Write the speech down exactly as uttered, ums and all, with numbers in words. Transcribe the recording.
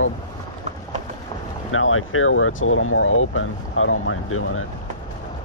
Not like here where it's a little more open. I don't mind doing it.